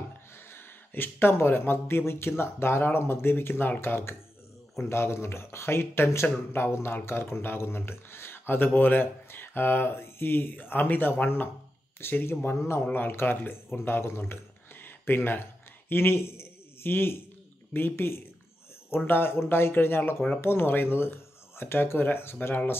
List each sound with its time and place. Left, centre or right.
0.5 s speech: left